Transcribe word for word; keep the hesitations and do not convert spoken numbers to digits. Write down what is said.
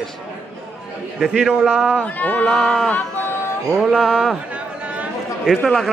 Decir hola, hola, hola. Esta es la